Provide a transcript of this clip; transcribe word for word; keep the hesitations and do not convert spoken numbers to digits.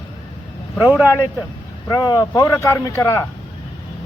ಪ್ರೌಢಾಳಿತ ಪ್ರ ಪೌರ ಕಾರ್ಮಿಕರ.